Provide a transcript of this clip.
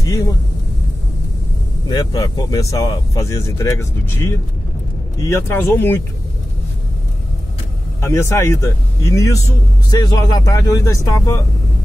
Firma, né, para começar a fazer as entregas do dia, e atrasou muito a minha saída. E nisso, 6 horas da tarde, eu ainda estava.